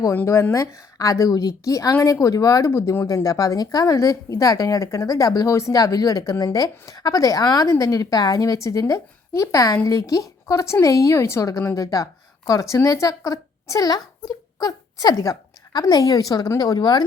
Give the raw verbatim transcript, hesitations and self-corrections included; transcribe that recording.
കൊണ്ടുവന്ന് അത് ഉരുക്കി അങ്ങനെയൊക്കെ ഒരുപാട് ബുദ്ധിമുട്ടുണ്ട്. അപ്പോൾ അതിനേക്കാൾ നല്ലത് ഇതാട്ടോ ഞാൻ എടുക്കുന്നത്. ഡബിൾ ഹോഴ്സിന്റെ അവിലും എടുക്കുന്നുണ്ട്. അപ്പോൾ അതെ, ആദ്യം തന്നെ ഒരു പാന് വെച്ചിട്ടുണ്ട്. ഈ പാനിലേക്ക് കുറച്ച് നെയ്യ് ഒഴിച്ച് കൊടുക്കുന്നുണ്ട് കേട്ടോ. കുറച്ചെന്ന് വെച്ചാൽ കുറച്ചല്ല, ഒരു കുറച്ചധികം. അപ്പം നെയ്യ് ഒഴിച്ച് കൊടുക്കുന്നുണ്ട്. ഒരുപാട്.